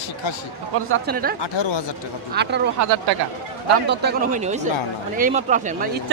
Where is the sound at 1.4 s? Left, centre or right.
Left.